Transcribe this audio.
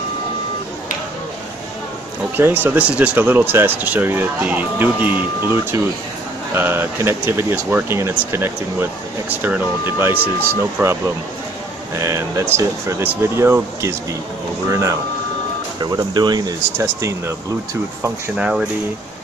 Okay, so this is just a little test to show you that the Doogee Bluetooth connectivity is working and it's connecting with external devices, no problem. And that's it for this video. Gizby over and out. What I'm doing is testing the Bluetooth functionality.